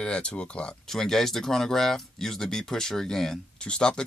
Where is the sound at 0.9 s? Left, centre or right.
Centre.